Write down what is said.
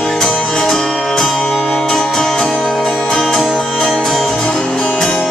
(no speech)